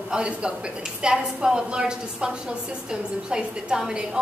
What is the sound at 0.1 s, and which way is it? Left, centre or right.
A man's voice, centre.